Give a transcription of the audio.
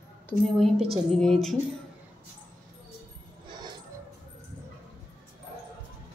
तो मैं वहीं पे चली गई थी।